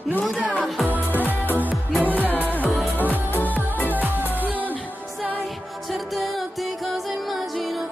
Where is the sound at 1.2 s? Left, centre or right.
Left.